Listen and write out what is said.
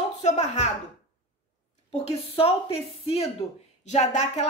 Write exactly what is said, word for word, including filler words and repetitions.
Do seu barrado. Porque só o tecido já dá aquela